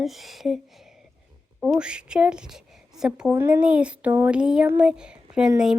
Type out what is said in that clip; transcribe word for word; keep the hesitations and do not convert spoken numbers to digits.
Ущерть заповнений історіями про.